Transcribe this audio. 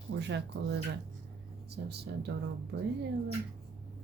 Уже коли ви це все доробили.